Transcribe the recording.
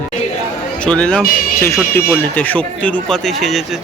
চলে এলাম 66 পল্লীতে, শক্তি রূপাতে সেজেছে।